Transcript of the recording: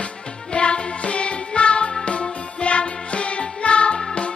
两只老虎，两只老虎。